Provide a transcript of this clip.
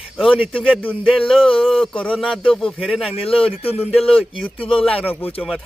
Oh, netum ke dundelo, corona dopo phere nangnelo, netum dundelo, YouTube along lang rong pu chomatha.